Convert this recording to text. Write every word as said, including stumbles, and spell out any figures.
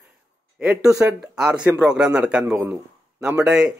A to Z R C M program നടക്കാൻ പോകുന്നു. നമ്മുടെ.